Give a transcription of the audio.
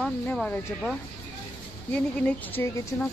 Ne var acaba? Yeni Gine çiçeği geçen hafta.